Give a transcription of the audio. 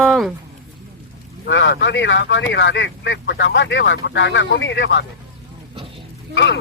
ง เออตอนนี้ล่ะตอนนี้ล่ะเลขประจำวันเด้บัดจากนั้นบ่มีเด้บัดนี้